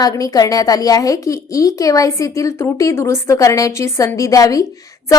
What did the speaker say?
मागणी करण्यात आली आहे की ई-केवायसीतील त्रुटी दुरुस्त करण्याची संधी द्यावी.